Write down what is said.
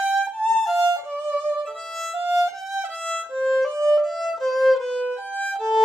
(no speech)